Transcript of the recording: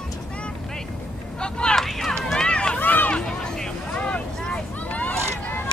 Go, Claire!